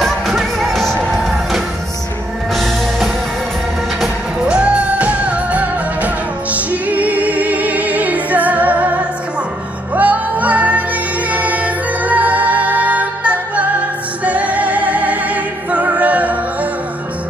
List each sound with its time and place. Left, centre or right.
0.0 s music: centre
4.0 s music: centre
9.9 s music: centre